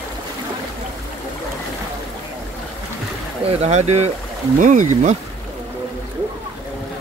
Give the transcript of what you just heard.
တဟါဒုး မုာ်ယမး.